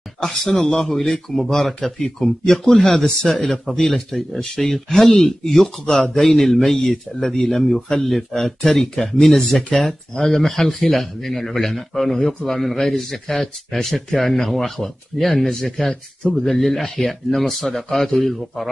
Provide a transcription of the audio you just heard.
أحسن الله إليكم وبارك فيكم. يقول هذا السائل فضيلة الشيخ، هل يقضى دين الميت الذي لم يخلف تركة من الزكاة؟ هذا محل خلاف بين العلماء، كونه يقضى من غير الزكاة لا شك أنه أحوط، لأن الزكاة تبذل للأحياء، إنما الصدقات للفقراء.